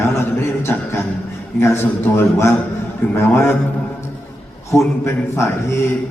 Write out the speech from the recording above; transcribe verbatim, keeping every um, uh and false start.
เราจะไม่ได้รู้จักกันเป็นการส่วนตัวหรือว่าถึงแม้ว่า คุณเป็นฝ่ายที่